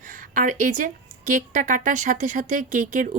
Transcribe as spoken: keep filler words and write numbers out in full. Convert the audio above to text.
আর এই যে কেকটা কাটার সাথে সাথে কেকের।